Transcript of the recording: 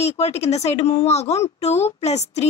ஈக்குவல்ட்டுக்கு இந்த side move ஆகும். 2 + 3.